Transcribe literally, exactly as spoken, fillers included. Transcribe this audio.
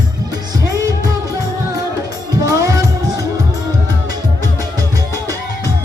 সেই তো তোমার মানুষ।